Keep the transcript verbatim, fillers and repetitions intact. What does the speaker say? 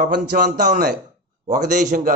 ప్రపంచం అంతా ఉన్నాయి, ఒక దేశం కాదు.